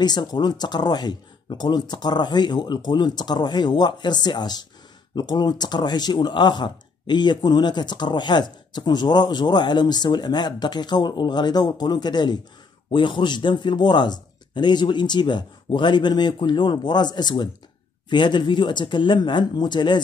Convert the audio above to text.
ليس القولون التقرحي. القولون التقرحي هو RCH. القولون التقرحي شيء آخر، أي يكون هناك تقرحات، تكون جروح على مستوى الأمعاء الدقيقة والغليظة والقولون كذلك، ويخرج دم في البراز. هنا يجب الانتباه، وغالبا ما يكون لون البراز أسود. في هذا الفيديو أتكلم عن متلازمة.